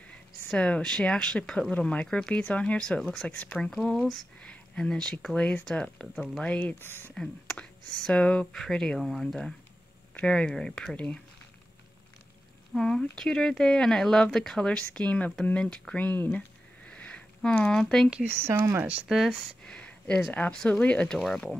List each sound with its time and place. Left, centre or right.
0.5 s speech: centre
3.7 s speech: centre; by 7.2 s left
7.2 s speech: centre
12.7 s speech: centre
15.4 s a sound: centre
17.6 s speech: centre
18.2 s speech: right
19.0 s speech: centre
19.6 s a sound: centre
20.2 s speech: centre